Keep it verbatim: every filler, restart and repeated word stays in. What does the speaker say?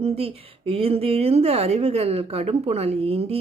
இழிந்திழிந்து அறிவுகள் கடும்புனல் ஈண்டி.